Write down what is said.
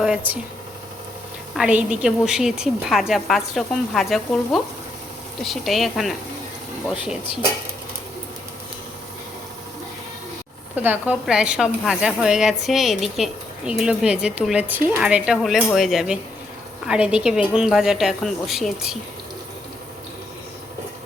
হয়েছে। আর এইদিকে বসিয়েছি ভাজা, 5 রকম ভাজা করব, তো সেটাই এখানে বসিয়েছি। তো দেখো প্রায় সব ভাজা হয়ে গেছে। এদিকে এগুলো ভেজে তুলেছি, আর এটা হলে হয়ে যাবে। আর এদিকে বেগুন ভাজাটা এখন বসিয়েছি।